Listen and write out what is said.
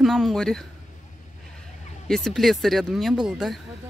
На море. Если б леса рядом не было, да?